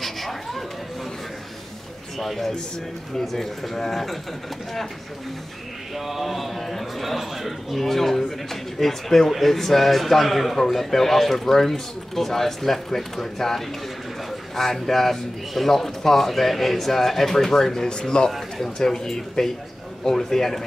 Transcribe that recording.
So there's music for there. It's a dungeon crawler built up of rooms, so it's left click to attack. And the locked part of it is every room is locked until you beat all of the enemies.